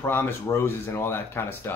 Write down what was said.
Promise roses and all that kind of stuff.